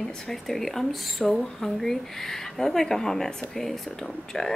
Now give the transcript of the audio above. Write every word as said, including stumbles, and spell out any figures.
It's five thirty. I'm so hungry. I look like a hot mess, okay? So don't judge.